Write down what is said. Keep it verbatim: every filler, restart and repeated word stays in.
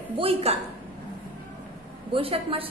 বৈকাল। বৈশাখ মাসে।